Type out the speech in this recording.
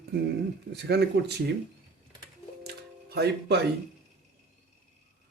সেখানে করছি 5 পাই।